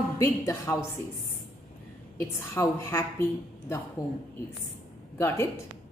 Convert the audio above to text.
Big the house is, it's how happy the home is. Got it?